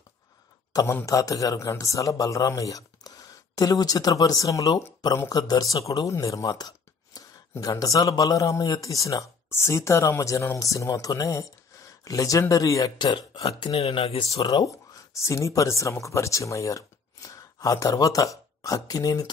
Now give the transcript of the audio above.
తమన్ తాతగారు ఘంటసాల బలరామయ్య తెలుగు చిత్ర పరిశ్రమలో ప్రముఖ దర్శకుడు, నిర్మాత. ఘంటసాల బలరామయ్య తీసిన సీతారామ జననం సినిమాతోనే లెజెండరీ యాక్టర్ అక్కినేని నాగేశ్వరరావు సినీ పరిశ్రమకు పరిచయం అయ్యారు. ఆ తర్వాత అక్కినేని.